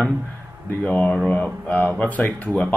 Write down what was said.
Your website through